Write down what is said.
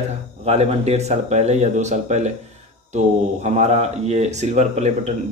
था, गालिबन 1.5 साल पहले या 2 साल पहले। तो हमारा ये silver play button.